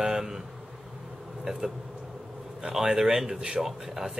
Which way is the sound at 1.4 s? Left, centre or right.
Right.